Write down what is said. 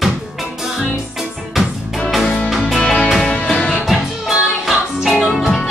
My senses. When we get to my house, take a look at